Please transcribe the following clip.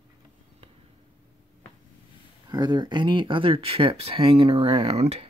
Are there any other chips hanging around?